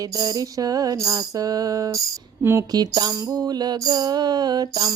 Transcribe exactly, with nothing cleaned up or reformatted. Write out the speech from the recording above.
दर्शनास. मुखी तांबूल ग.